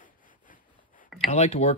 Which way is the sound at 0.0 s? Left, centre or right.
Left.